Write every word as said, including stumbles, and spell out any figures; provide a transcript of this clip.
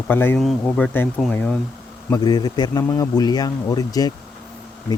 Pala yung overtime ko ngayon, magre-repair ng mga bulyang o reject.